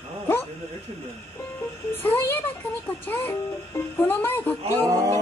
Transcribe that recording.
そういえば久美子ちゃん、この前楽器を持って。